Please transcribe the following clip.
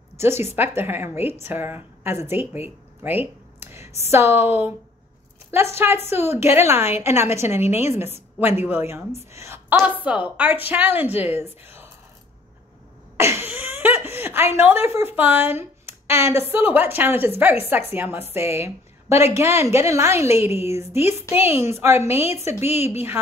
Disrespected her and raped her as a date rape, right? So let's try to get in line and not mention any names, Miss Wendy Williams. Also, our challenges. I know they're for fun, and the silhouette challenge is very sexy, I must say. But again, get in line, ladies. These things are made to be behind.